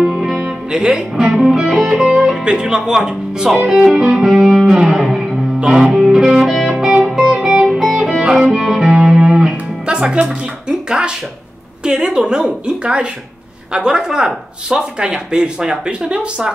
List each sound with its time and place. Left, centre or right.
0.0 s music: centre
2.4 s speech: centre
3.8 s music: centre
7.4 s music: centre
11.8 s speech: centre